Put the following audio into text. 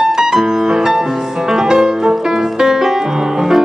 (no speech)